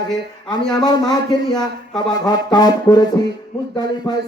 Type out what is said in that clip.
আমি আমার মাকে নিয়ে কাবা ঘর তাওয়াফ করেছি, মুজদালিফায়।